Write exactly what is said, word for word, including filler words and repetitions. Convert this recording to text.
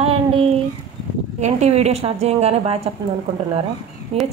Hi అండి. ఏంటి video start చేయంగానే బాగా చెప్తుంది అనుకుంటున్నారా? మీరు?